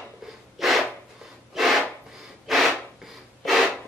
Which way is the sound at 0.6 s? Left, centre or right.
Centre.